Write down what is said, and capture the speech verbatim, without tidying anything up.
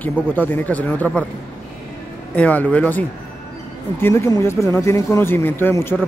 Aquí en Bogotá, tiene que hacer en otra parte. Evalúelo así. Entiendo que muchas personas no tienen conocimiento de muchos.